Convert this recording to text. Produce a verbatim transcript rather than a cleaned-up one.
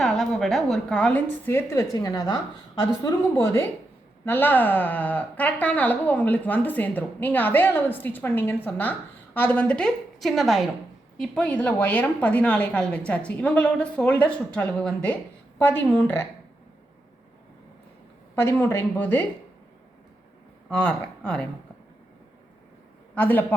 அளவை விட ஒரு கால் இன்ச் சேர்த்து வச்சிங்கன்னா தான் அது சுருங்கும் போது நல்லா கரெக்டான அளவு உங்களுக்கு வந்து சேர்ந்துரும். நீங்கள் அதே அளவு ஸ்டிச் பண்ணீங்கன்னு சொன்னால் அது வந்துட்டு சின்னதாயிரும். இப்போ இதில் உயரம் பதினாலே கால் வச்சாச்சு. இவங்களோட ஷோல்டர் சுற்றளவு வந்து பதிமூன்றரை, பதிமூன்றையும் போது ஆறரை, ஆறே முக்கால். அதில்.